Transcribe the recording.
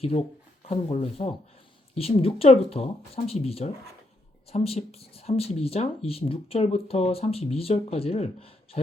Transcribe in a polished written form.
기록하는 걸로 해서 26절부터 32절, 32장 26절부터 32절까지를.